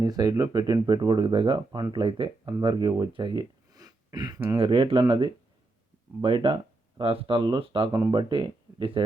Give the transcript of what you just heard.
సైడ్లో పెట్టిన పెట్టుబడికి తగ్గ పంటలు అయితే అందరికీ వచ్చాయి. రేట్లు అన్నది బయట రాష్ట్రాల్లో స్టాకును బట్టి డిసైడ్.